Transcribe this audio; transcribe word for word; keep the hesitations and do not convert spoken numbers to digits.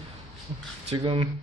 지금.